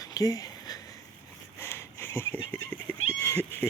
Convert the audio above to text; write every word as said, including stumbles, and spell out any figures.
Okay.